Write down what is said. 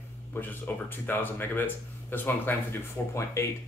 which is over 2,000 megabits. This one claims to do 4.8.